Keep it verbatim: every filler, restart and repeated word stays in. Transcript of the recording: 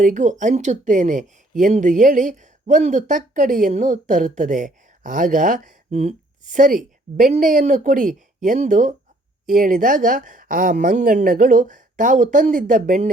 ಎಲ್ಲರಿಗೂ ಹಂಚುತ್ತೇನೆ ಎಂದು ಹೇಳಿ ಒಂದು ತಕ್ಕಡಿಯನ್ನು ತರುತ್ತದೆ. ಆಗ ಸರಿ, ಬೆಣ್ಣೆಯನ್ನು ಕೊಡಿ ಎಂದು ಹೇಳಿದಾಗ ಆ ಮಂಗಣ್ಣಗಳು ತಾವು ತಂದಿದ್ದ ಬೆಣ್ಣೆ.